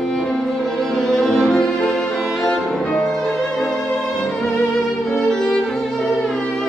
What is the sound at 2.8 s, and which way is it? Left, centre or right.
Music, centre.